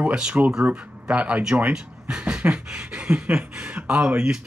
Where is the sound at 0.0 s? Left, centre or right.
Centre.